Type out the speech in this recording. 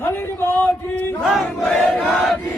খালির বাটি।